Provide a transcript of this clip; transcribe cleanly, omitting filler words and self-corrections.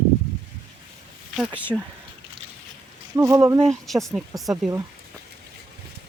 Так що, ну, головне, часник посадила.